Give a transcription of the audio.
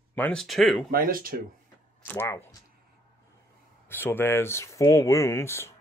Minus 2? Minus 2. Wow. So there's 4 wounds.